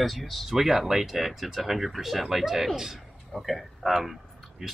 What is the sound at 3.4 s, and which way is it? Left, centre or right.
Speech, centre.